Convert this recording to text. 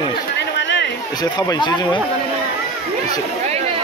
एसे थाबायनोसै जोङो एसे।